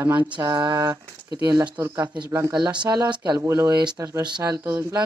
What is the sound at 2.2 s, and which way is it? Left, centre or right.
Speech, right.